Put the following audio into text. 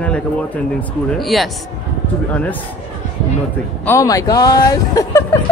I like about attending school, eh? Yes. To be honest, nothing. Oh my God.